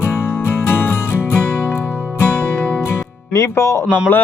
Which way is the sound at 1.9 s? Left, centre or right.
Right.